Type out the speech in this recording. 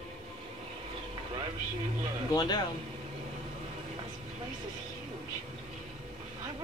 Privacy at last. I'm going down. This place is huge.